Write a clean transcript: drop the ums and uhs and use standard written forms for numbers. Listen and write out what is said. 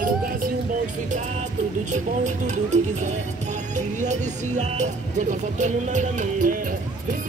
Lugarzinho bom de ficar, tudo de bom e tudo que quiser. Queria viciar, não tá faltando nada não é. Vem.